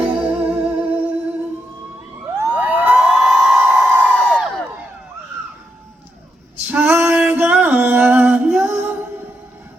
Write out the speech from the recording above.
잘 가, 안녕.